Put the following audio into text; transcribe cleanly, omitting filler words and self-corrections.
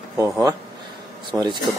Ого, смотрите, какой.